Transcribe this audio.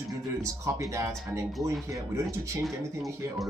To do is copy that and then go in here. We don't need to change anything here or